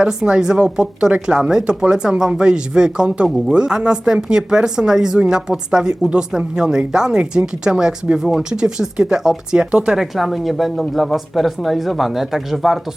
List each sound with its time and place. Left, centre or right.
0.0 s speech: centre